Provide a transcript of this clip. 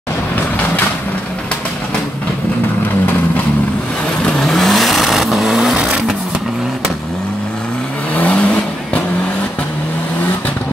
(no speech)